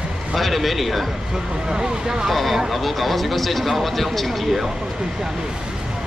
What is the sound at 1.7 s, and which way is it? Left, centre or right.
Speech, centre.